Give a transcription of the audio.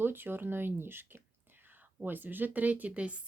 Чорної ніжки. Ось, вже третій десь.